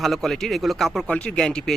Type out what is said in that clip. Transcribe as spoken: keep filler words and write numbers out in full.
ভালো কোয়ালিটির, এগুলো কাপড় কোয়ালিটির গ্যারান্টি পেয়ে।